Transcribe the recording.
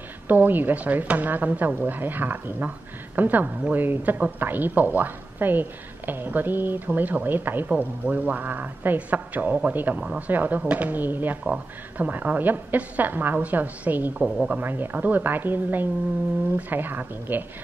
多餘嘅水分啦，咁就會喺下邊咯，咁就唔會即係個底部啊，即係嗰啲 tomato 嗰啲底部唔會話即係濕咗嗰啲咁樣咯，所以我都好中意呢一個，同埋我一 set 買好似有四個咁樣嘅，我都會擺啲 link 喺下邊嘅。